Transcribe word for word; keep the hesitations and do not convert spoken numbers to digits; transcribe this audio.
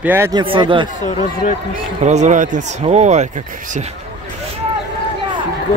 Пятница, да. Развратница. Развратница. Ой, как все.